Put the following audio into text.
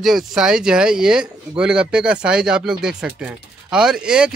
जो साइज है ये गोलगप्पे का साइज आप लोग देख सकते हैं। और एक।